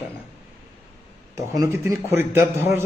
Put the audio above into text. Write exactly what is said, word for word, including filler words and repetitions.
না, তখনও কি তিনি খরিদ্দার ধরার?